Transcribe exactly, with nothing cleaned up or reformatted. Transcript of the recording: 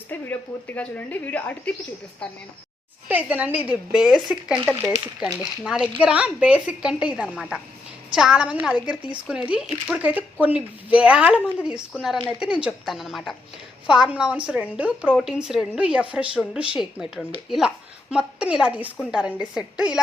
Video పూర్తిగా చూడండి. Video అటు తిప్పి చూపిస్తాను నేను. ఫస్ట్ అయితేనండి, ఇది బేసిక్ అంటే బేసిక్ అండి. నా దగ్గర బేసిక్ అంటే ఇదనమాట. చాలామంది నా దగ్గర తీసుకునేది, ఇప్పటికైతే కొన్ని వేల మంది తీసుకున్నారని అయితే నేను చెప్తాను అనమాట. ఫార్ములా వన్స్ రెండు, ప్రోటీన్స్ రెండు, ఎఫ్రెష్ రెండు, షేక్ మేట్ రెండు, ఇలా మొత్తం ఇలా తీసుకుంటారండి సెట్ ఇలా.